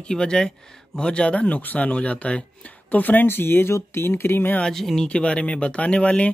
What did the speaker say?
की बजाय बहुत ज़्यादा नुकसान हो जाता है। तो फ्रेंड्स, ये जो तीन क्रीम है आज इन्हीं के बारे में बताने वाले हैं।